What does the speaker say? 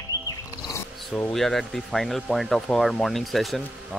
So we are at the final point of our morning session.